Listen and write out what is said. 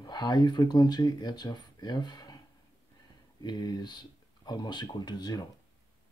High frequency HFF is almost equal to 0.